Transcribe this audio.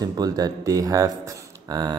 Simple that they have.